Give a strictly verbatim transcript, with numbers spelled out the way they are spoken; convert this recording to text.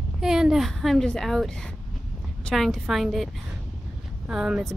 And uh, I'm just out trying to find it. Um, it's